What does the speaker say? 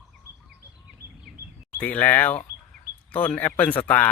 ติแล้ว ต้นแอปเปิลสตาร์